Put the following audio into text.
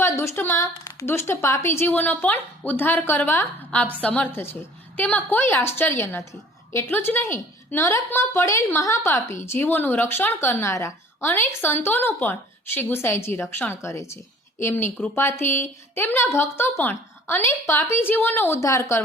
દુષ્ટમાં દુષ્ટ પાપી જીવોનો પણ ઉદ્ધાર કરવા આપ સમર્થ છે, તેમાં કોઈ આશ્ચર્ય નથી. એટલું જ નહીં, નરકમાં પડેલ મહાપાપી જીવોનું રક્ષણ કરનારા અનેક સંતોનું પણ શ્રી ગુસાઈજી રક્ષણ કરે છે. એમની કૃપાથી તેમના ભક્તો પણ અનેક પાપી જીવોનો ઉદ્ધાર કરવા.